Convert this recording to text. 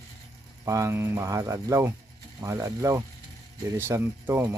Pang mahal adlaw, Biyernes Santo.